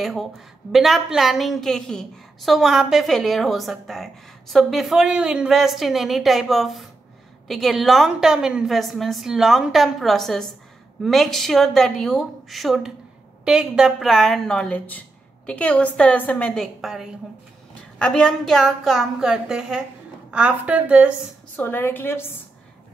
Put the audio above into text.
हो बिना प्लानिंग के ही, सो वहाँ पे फेलियर हो सकता है। So before you invest in any type of, ठीक है, long term investments, long term process, make sure that you should take the prior knowledge. ठीक है, उस तरह से मैं देख पा रही हूँ। अभी हम क्या काम करते हैं, after this solar eclipse.